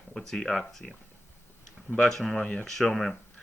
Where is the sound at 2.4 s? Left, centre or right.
Centre.